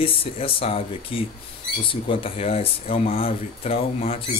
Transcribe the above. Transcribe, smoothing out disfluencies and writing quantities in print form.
Essa ave aqui, os R$ 50, é uma ave traumatizada.